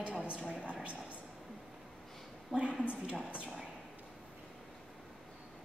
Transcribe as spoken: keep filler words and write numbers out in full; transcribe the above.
Tell the story about ourselves. What happens if you drop the story?